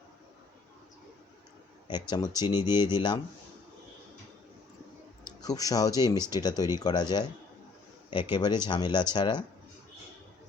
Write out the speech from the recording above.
এক চামচ চিনি দিয়ে দিলাম। খুব সহজে এই মিষ্টিটা তৈরি করা যায়, একেবারে ঝামেলা ছাড়া।